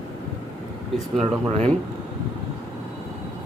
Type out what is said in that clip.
বিসমিল্লাহির রহমানির রহিম।